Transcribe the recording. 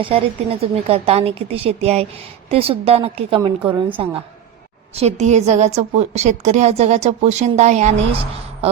कशा रीतीने तुम्ही करता आणि किती शेती आहे ते सुद्धा नक्की कमेंट करून सांगा. शेतकरी हा जगाचा पोशिंदा आहे आणि.